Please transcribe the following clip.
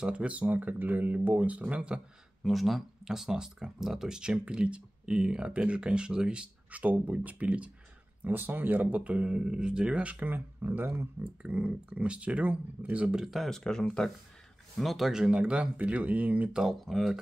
Соответственно, как для любого инструмента, нужна оснастка, да, то есть чем пилить. И опять же, конечно, зависит, что вы будете пилить. В основном я работаю с деревяшками, да, мастерю, изобретаю, скажем так. Но также иногда пилил и металл.